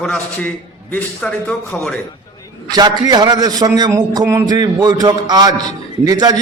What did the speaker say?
এখন আসছি বিস্তারিত খবরে। চাকরিহারাদের সঙ্গে মুখ্যমন্ত্রীর বৈঠক আজ। নেতাজি।